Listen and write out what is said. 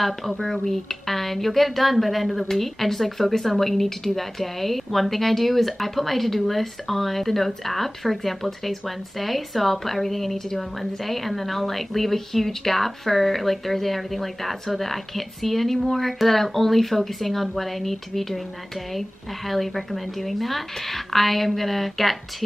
Up over a week and you'll get it done by the end of the week, and just like focus on what you need to do that day. One thing I do is I put my to-do list on the Notes app. For example, today's Wednesday, so I'll put everything I need to do on Wednesday, and then I'll like leave a huge gap for like Thursday and everything like that so that I can't see anymore, so that I'm only focusing on what I need to be doing that day. I highly recommend doing that. I am gonna get to